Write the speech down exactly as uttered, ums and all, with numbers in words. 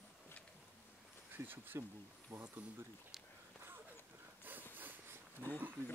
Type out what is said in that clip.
Щоб всім було, багато не беріть. Ну,